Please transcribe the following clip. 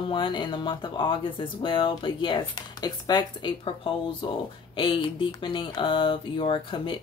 In the month of August as well. But yes, expect a proposal, a deepening of your commitment.